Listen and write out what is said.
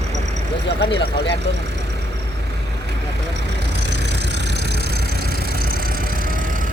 เดี๋ยวเสียวคันนี้ล่ะเขาแล่นเบิ่ง